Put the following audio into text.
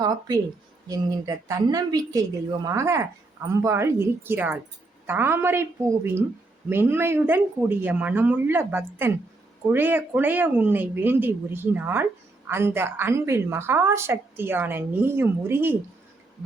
காப்பேன் என்கின்ற தன்னம்பிக்கை தெய்வமாக அம்பாள் இருக்கிறாள். தாமரை பூவின் மென்மையுடன் கூடிய மனமுள்ள பக்தன் குழைய குழைய உன்னை வேண்டி உருகினால் அந்த அன்பில் மகாசக்தியான நீயும் உருகி.